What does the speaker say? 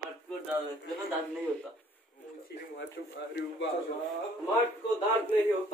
मर्द को दर्द नहीं होता। मर्द को दर्द नहीं होता।